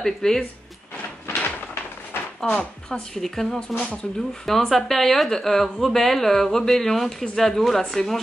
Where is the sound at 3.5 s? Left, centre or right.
Left.